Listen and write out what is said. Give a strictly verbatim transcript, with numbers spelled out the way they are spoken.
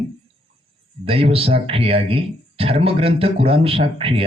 ದೈವ ಸಾಕ್ಷಿಯಾಗಿ, ಧರ್ಮಗ್ರಂಥ ಕುರಾನ್ ಸಾಕ್ಷಿಯಾಗಿ.